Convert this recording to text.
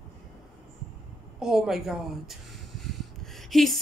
Oh my God. He